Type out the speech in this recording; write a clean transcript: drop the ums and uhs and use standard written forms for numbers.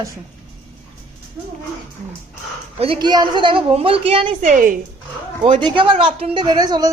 আসো। ওই যে কি আনিছে দেখো, ভোম্বল কি আনিছে। ওইদিকে আবার বাথরুম দিয়ে বেরোয় চলে।